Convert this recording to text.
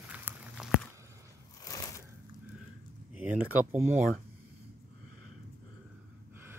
And a couple more.